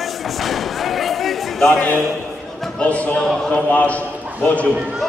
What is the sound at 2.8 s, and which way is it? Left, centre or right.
Speech, left.